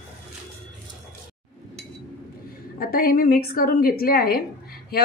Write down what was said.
आता हे मी मिक्स करून घेतले आहे.